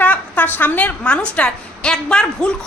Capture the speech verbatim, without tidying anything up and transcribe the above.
তার সামনের মানুষটার একবার ভুল।